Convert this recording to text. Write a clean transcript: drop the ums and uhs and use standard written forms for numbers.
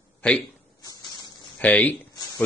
Hey. Hey.